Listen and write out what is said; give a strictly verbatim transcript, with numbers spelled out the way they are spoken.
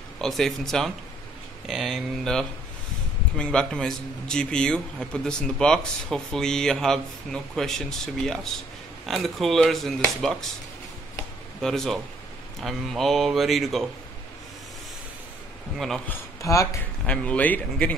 All safe and sound. And, uh, coming back to my G P U, I put this in the box. Hopefully I have no questions to be asked. And the cooler's in this box. That is all. I'm all ready to go. I'm gonna pack. I'm late. I'm getting